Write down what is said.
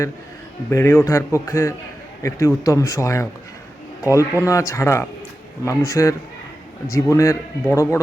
বেড়ে ওঠার পক্ষে একটি উত্তম সহায়ক। কল্পনা ছাড়া মানুষের জীবনের বড় বড়।